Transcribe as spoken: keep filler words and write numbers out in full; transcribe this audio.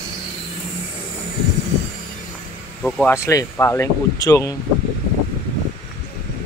Ruko asli paling ujung.